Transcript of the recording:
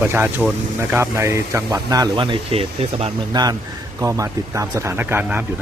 ประชาชนนะครับในจังหวัดน่านหรือว่าในเขตเทศบาลเมืองน่านก็มาติดตามสถานการณ์น้ำอยู่